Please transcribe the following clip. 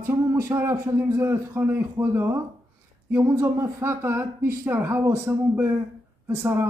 که ما مشرف شدیم زیارت خانه خدا، یه اونجا ما فقط بیشتر حواسمون به پسر.